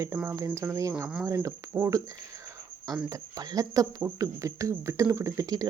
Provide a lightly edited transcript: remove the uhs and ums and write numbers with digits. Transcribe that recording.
போயிட்டுமா அப்படின்னு சொன்னது எங்கள் அம்மா ரெண்டு போடு, அந்த பள்ளத்தை போட்டு வெட்டு வெட்டுன்னு போட்டு வெட்டிட்டு.